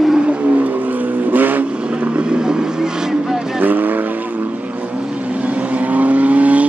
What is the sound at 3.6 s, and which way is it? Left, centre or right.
Vehicle, right.